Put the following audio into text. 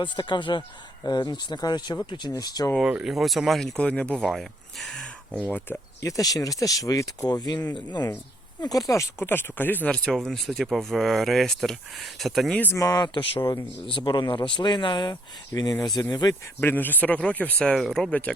Це така вже, ну, чесно кажучи, виключення, що його цього майже ніколи не буває. От. І те, що він росте швидко, він, ну, крута штука. Звісно, зараз його внесли, типу, в реєстр сатанізму, то що заборонена рослина, він інвазивний вид. Блін, вже 40 років все роблять.